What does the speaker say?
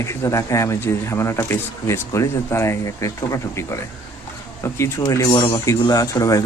একসাথে রাখায় আমি যে ঝামেলাটা ফেস করি যে তারা এক এক ঠোকরাঠুকরি করে। তো কিছু হইলে বড় পাখিগুলা ছোট পাখিগুলো।